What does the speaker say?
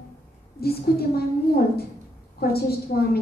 discute mai mult cu acești oameni.